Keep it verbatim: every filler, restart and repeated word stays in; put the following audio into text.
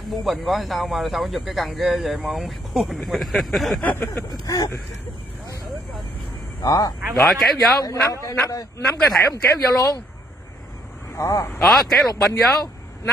Bú bình có hay sao mà sao giật cái cần ghê vậy mà không biết bú bình mình. Đó. Rồi kéo vô, nắm nắm nắm cái thẻo mình kéo vô luôn. Đó. Đó, kéo lục bình vô.